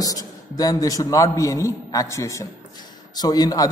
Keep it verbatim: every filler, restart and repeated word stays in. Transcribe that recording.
Then there should not be any actuation. So in other